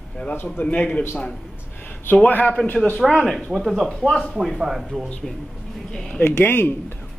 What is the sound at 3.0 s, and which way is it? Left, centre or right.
Speech, centre.